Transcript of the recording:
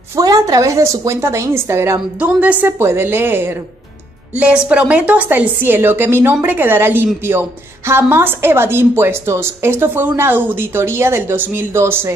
Fue a través de su cuenta de Instagram donde se puede leer: Les prometo hasta el cielo que mi nombre quedará limpio. Jamás evadí impuestos. Esto fue una auditoría del 2012.